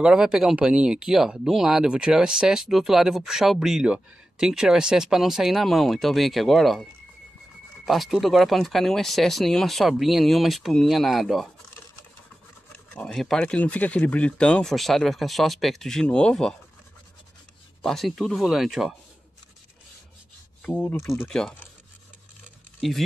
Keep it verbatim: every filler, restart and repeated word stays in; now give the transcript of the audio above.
Agora vai pegar um paninho aqui, ó. De um lado eu vou tirar o excesso, do outro lado eu vou puxar o brilho, ó. Tem que tirar o excesso para não sair na mão. Então vem aqui agora, ó. Passo tudo agora para não ficar nenhum excesso, nenhuma sobrinha, nenhuma espuminha, nada, ó. Ó, repara que ele não fica aquele brilho tão forçado, vai ficar só aspecto de novo, ó. Passa em tudo o volante, ó. Tudo, tudo aqui, ó. E viu?